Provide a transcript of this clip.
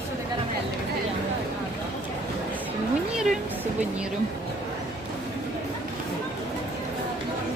Сувеніри, сувеніри.